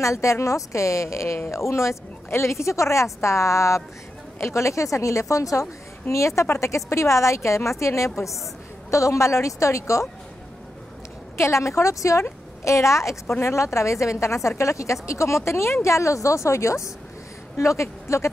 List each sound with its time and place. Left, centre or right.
0.0 s speech: left
11.3 s speech: left